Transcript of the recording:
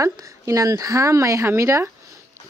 Инан ҳамаи ҳамира.